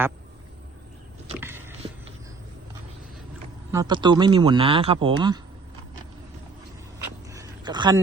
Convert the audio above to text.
น็อตประตูไม่มีหมุนนะครับผม คัน